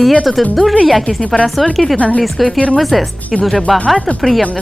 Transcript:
Є тут і дуже якісні парасольки від англійської фірми Zest і дуже багато приємних.